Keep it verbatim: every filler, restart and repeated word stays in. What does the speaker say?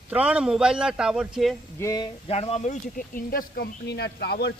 ત્રણ મોબાઈલના ટાવર છે, જે જાણવા મળ્યું છે કે ઇન્ડસ કંપનીના ટાવર.